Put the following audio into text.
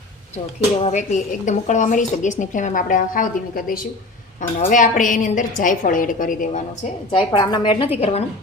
જો ખીર હવે એટલી એકદમ ઉકળવા મળી તો ગેસની ફ્લેમ આપણે હાવ ધીમી કરી દઈશું અને હવે આપણે એની અંદર જાયફળ એડ કરી દેવાનું છે. જાયફળ આમનામ એડ નથી કરવાનું.